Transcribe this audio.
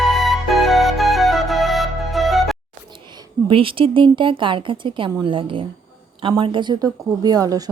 বৃষ্টির দিনটা কার কাছে কেমন লাগে? আমার কাছে তো খুবই অলস।